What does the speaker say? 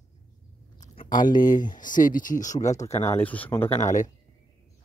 Alle 16 sull'altro canale, sul secondo canale.